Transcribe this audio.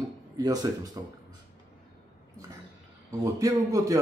Я с этим сталкивался. Вот. Первый год я